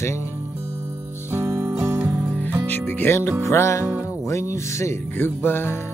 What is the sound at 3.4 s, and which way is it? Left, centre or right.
Music, left.